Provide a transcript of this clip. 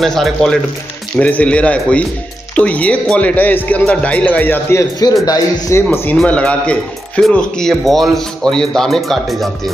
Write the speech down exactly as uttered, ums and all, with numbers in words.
सारे कॉलेट मेरे से ले रहा है कोई, तो ये कॉलेट है, इसके अंदर डाई लगाई जाती है, फिर डाई से मशीन में लगा के फिर उसकी ये बॉल्स और ये दाने काटे जाते हैं।